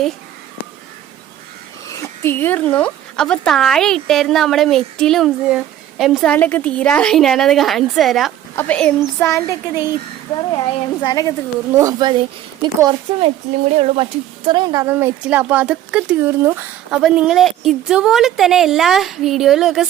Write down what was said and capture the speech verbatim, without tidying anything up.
തീർന്നു. അപ്പോൾ താഴെ ഇട്ടായിരുന്ന നമ്മുടെ മെറ്റിലും എംസാൻഡൊക്കെ തീരാറായി. ഞാനത് കാണിച്ചു തരാം. അപ്പോൾ എംസാൻഡൊക്കെ ദേ ഇത്രയായി, എംസാൻഡൊക്കെ തീർന്നു. അപ്പോൾ അതെ, ഇനി കുറച്ച് മെറ്റിലും കൂടെ ഉള്ളൂ. മറ്റു ഇത്രയും ഉണ്ടായിരുന്ന മെറ്റിൽ, അപ്പോൾ അതൊക്കെ തീർന്നു. അപ്പോൾ നിങ്ങൾ ഇതുപോലെ തന്നെ എല്ലാ വീഡിയോയിലും ഒക്കെ.